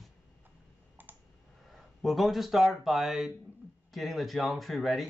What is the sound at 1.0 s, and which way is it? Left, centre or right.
Computer keyboard, right.